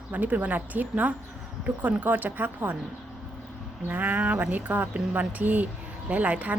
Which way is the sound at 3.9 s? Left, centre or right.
Right.